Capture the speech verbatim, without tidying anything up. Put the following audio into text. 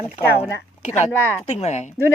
เก่านะ คิดว่า ท่านว่า ติ้งเลยไง